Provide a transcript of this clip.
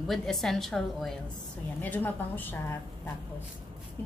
With essential oils. So, yan. Medyo mabango siya. Tapos,